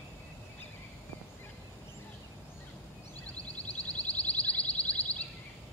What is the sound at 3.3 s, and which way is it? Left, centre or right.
Music, centre.